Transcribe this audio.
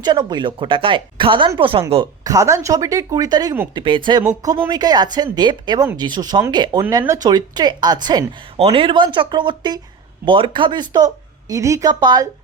95 লক্ষ টাকায়। খাদান প্রসঙ্গ, খাদান ছবিটি 20 তারিখ মুক্তি পেয়েছে। মুখ্য ভূমিকায় আছেন দেব এবং যিশুর সঙ্গে অন্যান্য চরিত্রে আছেন অনির্বাণ চক্রবর্তী, বরখা বিস্ত, ইধিকা পাল।